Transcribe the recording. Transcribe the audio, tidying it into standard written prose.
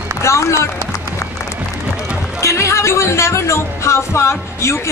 Download. Can we have? You will never know how far you can.